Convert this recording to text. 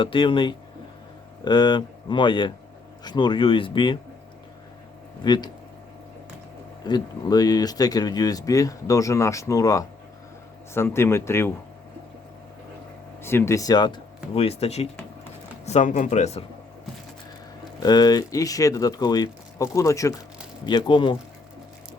Портативний, має шнур USB, штекер від USB, довжина шнура сантиметрів 70, вистачить. Сам компресор. І ще додатковий пакуночок, в якому